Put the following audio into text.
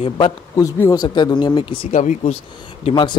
But कुछ भी हो सकता है दुनिया में, किसी का भी कुछ दिमाग से।